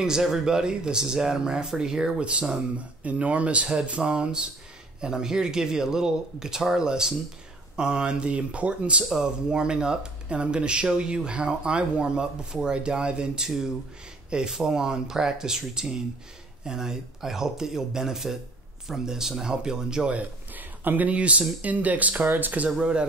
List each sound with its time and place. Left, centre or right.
0.2 s speech: centre
20.1 s speech: right
22.8 s speech: centre